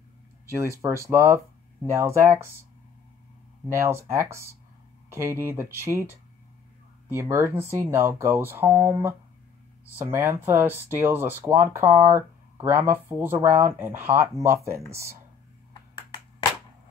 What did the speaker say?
Julie's First Love, Nell's Ex, Katie the Cheat, The Emergency, Nell Goes Home, Samantha Steals a Squad Car, Grandma Fools Around, and Hot Muffins.